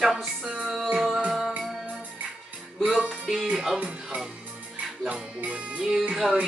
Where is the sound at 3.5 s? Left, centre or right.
Centre.